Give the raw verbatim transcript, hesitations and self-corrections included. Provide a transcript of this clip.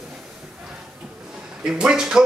In which country?